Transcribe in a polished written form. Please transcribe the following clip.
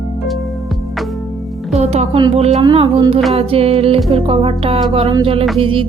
তো তখন বললাম না বন্ধুরা যে লেপের কভারটা গরম জলে ভিজিয়ে।